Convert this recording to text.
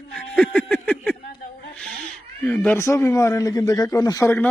दरसो बीमार है, लेकिन देखा कोनो फर्क ना।